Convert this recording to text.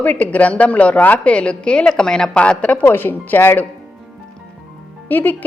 గ్రంథంలో రాఫేలు కీలకమైన పాత్ర పోషించాడు. ఇది